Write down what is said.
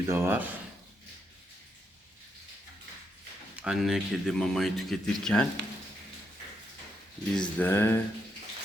De var. Anne kedi mamayı tüketirken biz de.